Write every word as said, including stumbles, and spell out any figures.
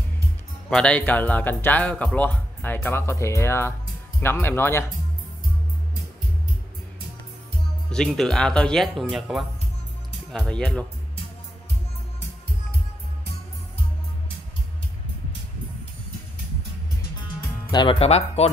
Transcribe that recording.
Và đây là cành trái của cặp loa. Đây, các bác có thể ngắm em nó nha. Zin từ A tới Z luôn nha các bác. A tới Z luôn. Đây mà các bác có.